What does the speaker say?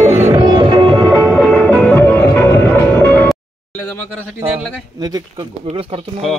जमा करासाठी नाही आणलं काय? नाही, ते वेगळंच करतो ना.